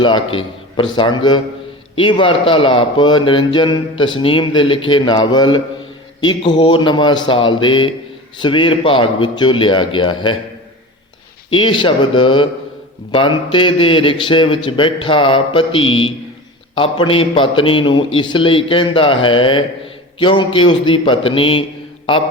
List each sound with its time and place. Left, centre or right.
0.0 s speech: left
11.5 s speech: left